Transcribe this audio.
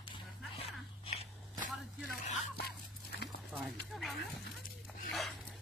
Fine.